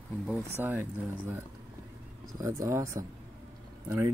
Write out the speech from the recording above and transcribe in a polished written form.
On both sides has that. So that's awesome. I know.